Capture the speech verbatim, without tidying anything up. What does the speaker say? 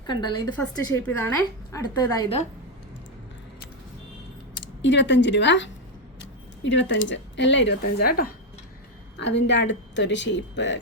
കണ്ടല്ലോ, ഇത് first shape ഇതാണേ. അടുത്തതാ ഇത് ഇരുപത്തഞ്ച് രൂപ, ഇരുപത്തഞ്ച്, എല്ലാം ഇരുപത്തഞ്ചാ കേട്ടോ. അതിന്റെ അടുത്തൊരു ഷേപ്പ്.